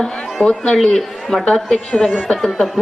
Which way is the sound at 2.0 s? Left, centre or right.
Centre.